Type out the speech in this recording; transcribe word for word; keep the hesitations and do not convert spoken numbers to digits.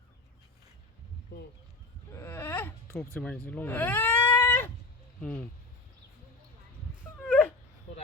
ทูบสิไหมสิลงเลยอืม